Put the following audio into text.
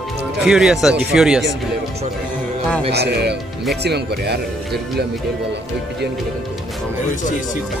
Furious আর কি, furious. Maximum করে। আর যেগুলো মিডল ওয়ালা ওই পিজিয়নগুলো কিন্তু।